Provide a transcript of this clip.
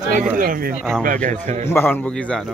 M pa konn poukisa non.